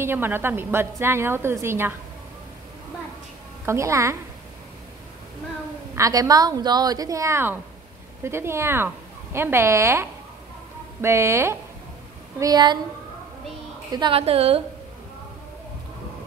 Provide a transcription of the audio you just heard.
Nhưng mà nó toàn bị bật ra, chúng ta có từ gì nhỉ? Bật. Có nghĩa là? Mông. À, cái mông. Rồi, tiếp theo. Từ tiếp theo. Em bé. Bế. Viên. Chúng ta có từ?